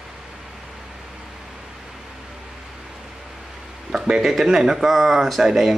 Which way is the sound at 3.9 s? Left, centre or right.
Centre.